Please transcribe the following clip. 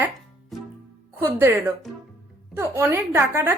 খদ্দের এলো। তো অনেক ডাকাডাকি।